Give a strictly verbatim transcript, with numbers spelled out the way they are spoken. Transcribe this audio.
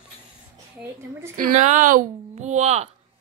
Okay, then we're just gonna. No.